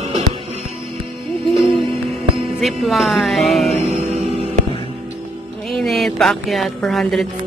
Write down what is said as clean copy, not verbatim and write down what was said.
Zipline. Ang init, paakyat, 400.